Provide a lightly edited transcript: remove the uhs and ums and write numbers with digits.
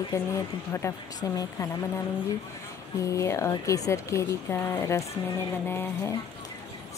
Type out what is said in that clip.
करनी है, तो फटाफट से मैं खाना बना लूँगी। ये केसर केरी का रस मैंने बनाया है।